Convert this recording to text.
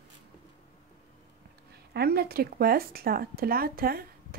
عملت request ل 3.